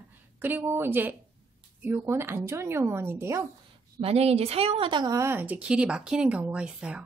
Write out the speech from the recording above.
그리고 이제 요건 안전요원인데요. 만약에 이제 사용하다가 이제 길이 막히는 경우가 있어요.